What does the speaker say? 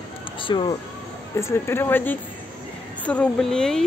Все, если переводить с рублей.